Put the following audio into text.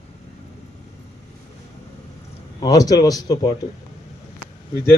Hostel వసతితో పాటు విద్యా.